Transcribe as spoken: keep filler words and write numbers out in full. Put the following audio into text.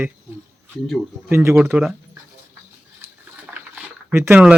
പിഞ്ചു കൊടുത്തു. പിഞ്ച് കൊടുത്തുവിടാൻ വിത്തിനുള്ള.